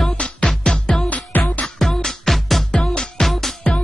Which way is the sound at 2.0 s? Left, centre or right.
Centre.